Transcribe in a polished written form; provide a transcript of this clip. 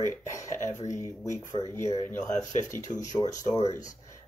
Every week for a year, and you'll have 52 short stories.